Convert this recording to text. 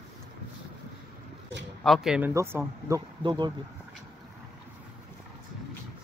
Okej, men då så. Då går vi.